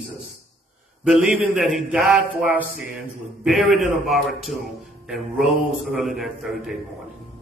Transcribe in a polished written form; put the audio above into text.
Believing that he died for our sins, was buried in a borrowed tomb, and rose early that third day morning.